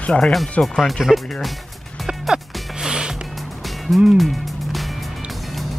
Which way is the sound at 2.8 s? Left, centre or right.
Centre.